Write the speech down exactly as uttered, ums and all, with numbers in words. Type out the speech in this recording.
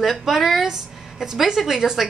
Lip butters. It's basically just like